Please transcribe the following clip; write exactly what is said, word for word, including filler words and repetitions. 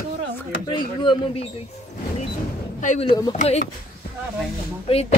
और एक बुआ भी गई। हाय बोलो अम्मा, हाय। और ये।